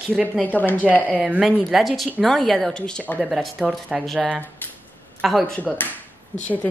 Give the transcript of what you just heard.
Rybnej to będzie menu dla dzieci. No i jadę oczywiście odebrać tort, także ahoj przygoda. Dzisiaj to